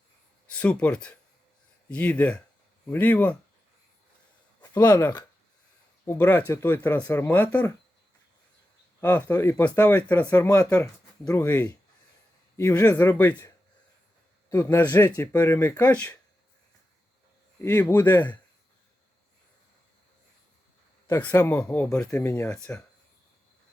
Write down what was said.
Супорт їде вліво. В планах убрати той трансформатор авто і поставити трансформатор другий. І вже зробити тут на джеті перемикач, і буде так само оберти мінятися.